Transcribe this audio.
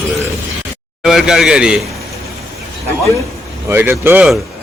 এবার কার গাড়ি? ওইটা তোর?